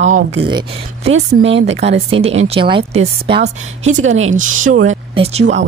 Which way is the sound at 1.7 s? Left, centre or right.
Right.